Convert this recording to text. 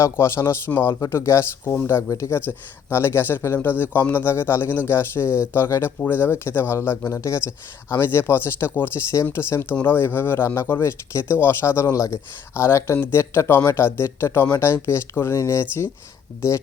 কষানোর সময় অল্প একটু গ্যাস কম রাখবে, ঠিক আছে? নাহলে গ্যাসের ফ্লেমটা যদি কম না থাকে তাহলে কিন্তু গ্যাসে তরকারিটা পুড়ে যাবে, খেতে ভালো লাগবে না, ঠিক আছে? আমি যে প্রসেসটা করছি same to same তোমরাও এইভাবে রান্না করবে, খেতেও অসাধারণ লাগে। আর একটা দেড়টা টমেটো আমি পেস্ট করে নিয়েছি। দেড়।